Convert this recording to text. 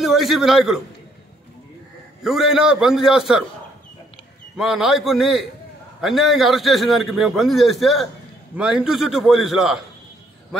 YCP నాయకులు ఎవరైనా బంద్ చేస్తారు. మా నాయకుడిని అన్యాయంగా అరెస్ట్ చేసిన దానికి మేము బంద్ చేస్తే మా ఇంటి చుట్టూ పోలీసులా? మా